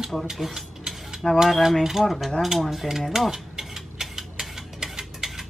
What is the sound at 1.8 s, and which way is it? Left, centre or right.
Speech, centre.